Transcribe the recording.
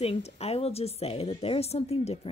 I will just say that there is something different.